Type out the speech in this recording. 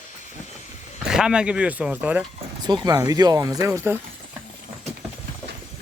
Hammaga buyursin, o'rtoqlar. So'kma, video olamiz, o'rtoq.